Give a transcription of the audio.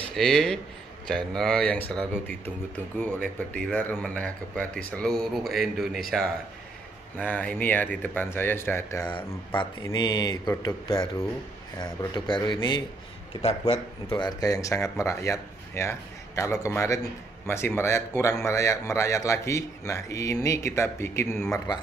SE, channel yang selalu ditunggu-tunggu oleh bediler menengah ke bawah di seluruh Indonesia. Nah, ini ya di depan saya sudah ada 4 ini produk baru. Nah, produk baru ini kita buat untuk harga yang sangat merakyat ya. Kalau kemarin masih merayat, kurang merayat lagi. Nah, ini kita bikin